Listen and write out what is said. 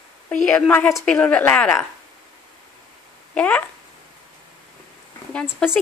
Well, you might have to be a little bit louder. Yeah? You going to pussy?